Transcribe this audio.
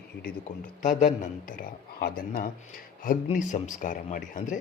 ಹಿಡಿದುಕೊಂಡು ತದನಂತರ ಅದನ್ನು ಅಗ್ನಿ ಸಂಸ್ಕಾರ ಮಾಡಿ, ಅಂದರೆ.